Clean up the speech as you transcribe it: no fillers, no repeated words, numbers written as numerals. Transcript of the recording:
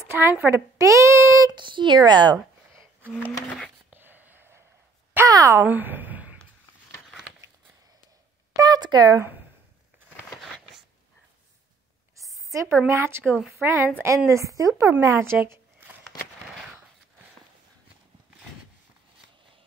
Time for the big hero. Pow! Batgirl. Super magical friends and the super magic.